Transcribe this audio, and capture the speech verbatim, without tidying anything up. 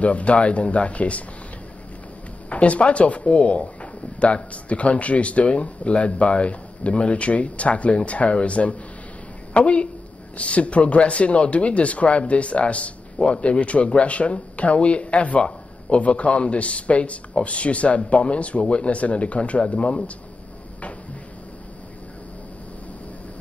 Have died in that case. In spite of all that the country is doing, led by the military, tackling terrorism, are we progressing, or do we describe this as what, a retrogression? Can we ever overcome the spate of suicide bombings we're witnessing in the country at the moment?